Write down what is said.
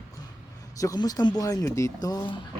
So, kumusta ang buhay nyo dito?